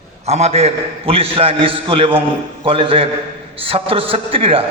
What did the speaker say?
আমাদের police line school এবং কলেজের ছাত্রছাত্রীরা।